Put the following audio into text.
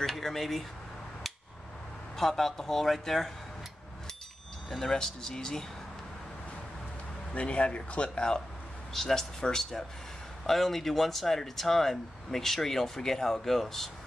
Here maybe. Pop out the hole right there. And the rest is easy. And then you have your clip out. So that's the first step. I only do one side at a time. Make sure you don't forget how it goes.